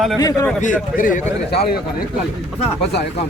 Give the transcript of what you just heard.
20, 30, 31, 40, 51, 41, 50, 51.